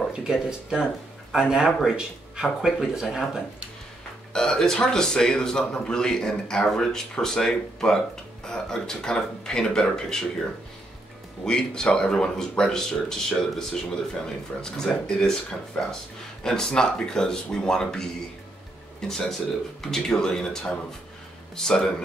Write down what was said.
To get this done. On average, how quickly does it happen? It's hard to say. There's not really an average per se, but to kind of paint a better picture here, we tell everyone who's registered to share their decision with their family and friends because it is kind of fast. And it's not because we want to be insensitive, particularly in a time of sudden.